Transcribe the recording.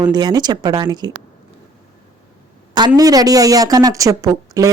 ఉంది అని చెప్పడానికి. అన్నీ రెడీ అయ్యాక నాకు చెప్పు.